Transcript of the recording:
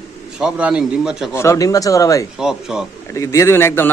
সব রানিং, ডিম বাচ্চা করা। সব ডিম বাচ্চা করা ভাই? সব সব। এটা কি দিয়ে দিবেন একদম?